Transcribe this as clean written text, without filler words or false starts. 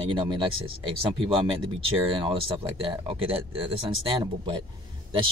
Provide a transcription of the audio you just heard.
You know what I mean? Like I said, hey, some people are meant to be cheered and all this stuff like that. Okay, that's understandable, but that's